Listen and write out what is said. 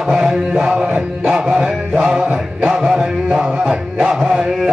Allah.